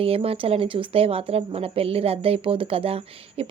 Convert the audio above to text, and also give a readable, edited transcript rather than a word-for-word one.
ఏమార్చాలని చూస్తే మాత్రం మన పెళ్ళి రద్దయిపోదు కదా.